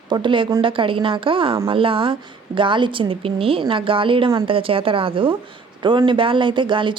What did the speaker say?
పొట్టు లేకుండా కడిగినాక మళ్ళా గాలి ఇచ్చింది పిన్ని. నాకు గాలి ఇవ్వడం అంతగా చేత రాదు. రెండు బ్యాళ్ళు అయితే గాలి.